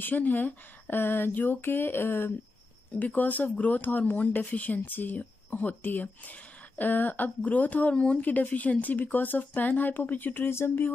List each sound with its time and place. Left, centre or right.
0.0 s speech: left
2.9 s speech: left
8.2 s speech: left